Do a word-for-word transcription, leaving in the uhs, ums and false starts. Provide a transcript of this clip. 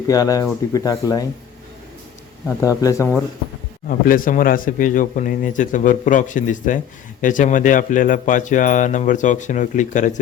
P आला आहे, O T P टाकला आहे. आता आपल्यासमोर आपल्यासमोर असं पेज ओपन होईल. याच्यातलं भरपूर ऑप्शन दिसत आहे. याच्यामध्ये आपल्याला पाचव्या नंबरच्या ऑप्शनवर क्लिक करायचं.